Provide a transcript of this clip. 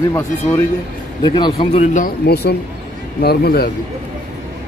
महसूस हो रही है, लेकिन अल्हम्दुलिल्लाह मौसम नॉर्मल है अभी।